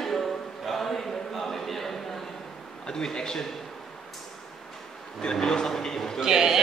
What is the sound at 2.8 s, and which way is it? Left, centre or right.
Speech, left.